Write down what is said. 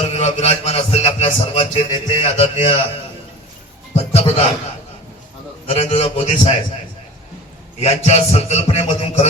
विराजमान असलेले आपल्या सर्वांचे नेते आदरणीय पंतप्रधान नरेंद्र मोदी साहेब यांच्या संकल्पनेमधून खरं.